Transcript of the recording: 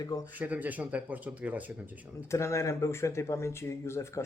70, początek lat 70. Trenerem był świętej pamięci Józef.